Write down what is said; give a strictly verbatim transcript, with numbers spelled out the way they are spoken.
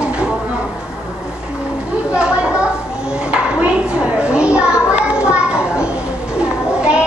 Winter.